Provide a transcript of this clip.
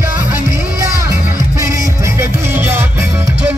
Aniya, firii takka biyya.